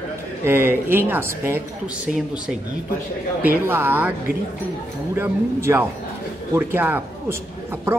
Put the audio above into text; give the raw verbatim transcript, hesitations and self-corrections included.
É, em aspecto sendo seguido pela agricultura mundial, porque a, os, a